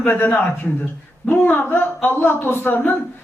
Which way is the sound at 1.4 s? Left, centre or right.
Left.